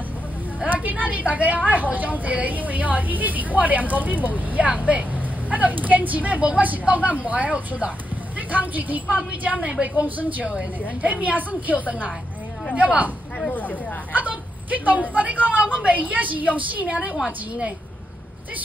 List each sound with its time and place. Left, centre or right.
0.8 s a woman's voice: right
9.6 s a woman's voice: right
9.9 s speech: right
10.4 s a woman's voice: right
11.0 s a woman's voice: right
14.1 s a woman's voice: right